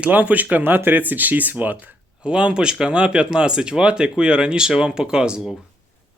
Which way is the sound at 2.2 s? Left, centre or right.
Centre.